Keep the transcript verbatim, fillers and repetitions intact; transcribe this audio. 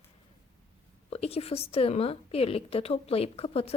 Bu iki fıstığımı birlikte toplayıp kapatıp.